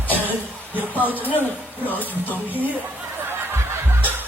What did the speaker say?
เชิญเดี๋ยวเปาจะนั่งรออยู่ตรงนี้